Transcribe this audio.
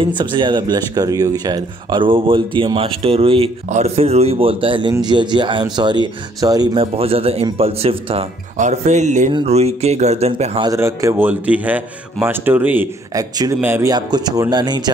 लिन सबसे ज़्यादा ब्लश कर रही होगी शायद। और वो बोलती है मास्टर रुई। और फिर रुई बोलता है लिन जिया जी I am sorry sorry, मैं बहुत ज़्यादा इम्पल्सिव था। और फिर लिन रुई के गर्दन पे हाथ रख के बोलती है मास्टर रुई एक्चुअली मैं भी आपको छोड़ना नहीं चाहता।